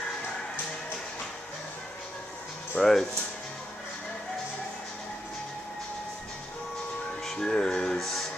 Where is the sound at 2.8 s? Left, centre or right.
Centre.